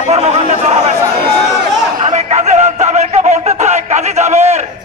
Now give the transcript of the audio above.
কর্মকাণ্ডে জড়াবেন না। আমি কাজী জাবেরকে বলতে চাই, কাজী জাবের।